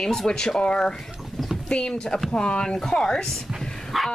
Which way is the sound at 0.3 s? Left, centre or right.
Left.